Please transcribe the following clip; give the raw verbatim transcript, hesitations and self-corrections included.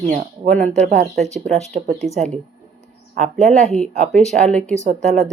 व नंतर भारताचे राष्ट्रपती झाले. आपल्यालाही अपयश आलं की स्वतःला.